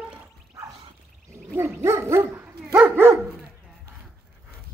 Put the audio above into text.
Come here. You like that.